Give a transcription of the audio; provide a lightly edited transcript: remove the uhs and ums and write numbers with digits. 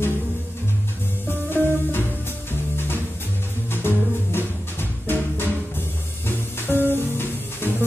(no speech)